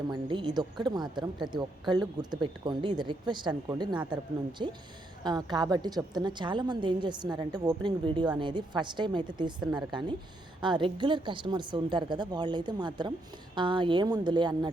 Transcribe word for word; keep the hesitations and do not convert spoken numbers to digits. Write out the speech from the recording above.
అండి. ఇదొక్కటి మాత్రం ప్రతి ఒక్కళ్ళు గుర్తుపెట్టుకోండి. ఇది రిక్వెస్ట్ అనుకోండి నా తరపు నుంచి. కాబట్టి చెప్తున్నా. చాలామంది ఏం చేస్తున్నారంటే ఓపెనింగ్ వీడియో అనేది ఫస్ట్ టైం అయితే తీస్తున్నారు, కానీ రెగ్యులర్ కస్టమర్స్ ఉంటారు కదా, వాళ్ళైతే మాత్రం ఏముందిలే అన్నట్టు.